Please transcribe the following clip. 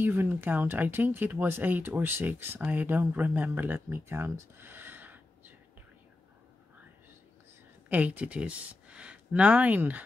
Even count. I think it was 8 or 6. I don't remember. Let me count. 2, 3, 4, 5, 6, 8 it is. 9.